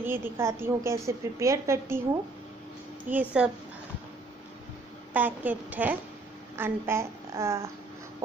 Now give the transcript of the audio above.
ये दिखाती हूँ कैसे प्रिपेयर करती हूँ। ये सब पैकेट है, अनपैक।